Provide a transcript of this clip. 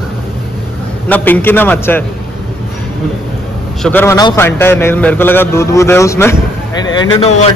ना पिंकी नाम अच्छा है, शुक्र मनाओ फैंटा है, नहीं मेरे को लगा दूध वूध है उसमें। And you know what?